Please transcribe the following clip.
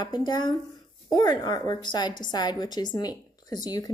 Up and down, or an artwork side to side, which is neat because you can